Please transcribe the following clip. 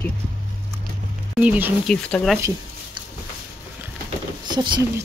Не вижу никаких фотографий. Совсем нет.